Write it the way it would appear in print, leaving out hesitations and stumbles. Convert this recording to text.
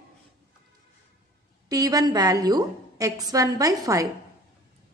T1 value x1 by 5.